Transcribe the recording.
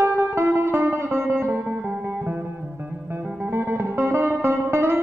(no speech)